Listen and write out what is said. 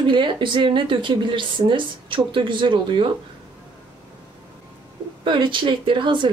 Bile üzerine dökebilirsiniz. Çok da güzel oluyor. Böyle çilekleri hazırladım.